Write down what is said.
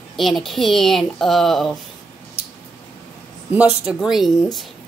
And a can of mustard greens.